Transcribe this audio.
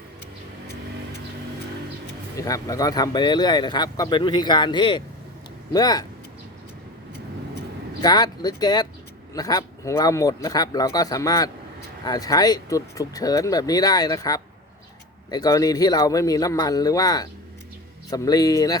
นี่ครับแล้วก็ทำไปเรื่อยๆนะครับ ก็เป็นวิธีการที่ เมื่อ ก๊าซหรือแก๊สนะครับ ของเราหมดนะครับ เราก็สามารถ ใช้จุดฉุกเฉินแบบนี้ได้นะครับ ในกรณีที่เราไม่มีน้ำมันหรือว่า สำลีนะ